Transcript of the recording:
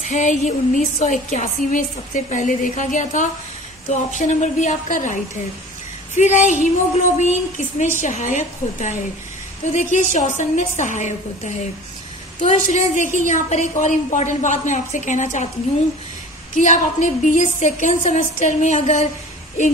है ये 1981 में सबसे पहले देखा गया था, तो option number B आपका राइट है। फिर है हीमोग्लोबिन किसमें सहायक होता है? तो देखिए श्वसन में सहायक होता है। तो स्टूडेंट्स देखिए यहाँ पर एक और इम्पोर्टेंट बात मैं आपसे कहना चाहती हूँ कि आप अपने BA second semester में अगर